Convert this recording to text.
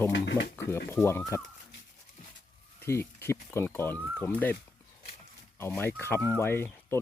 ชมมะเขือพวงครับ ที่คลิปก่อนๆผมได้ เอาไม้ค้ำไว้ต้น